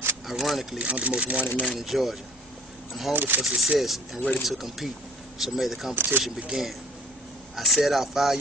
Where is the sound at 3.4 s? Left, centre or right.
Centre.